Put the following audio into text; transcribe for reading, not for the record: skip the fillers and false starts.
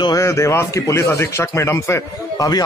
जो है देवास की पुलिस अधीक्षक मैडम से अभी।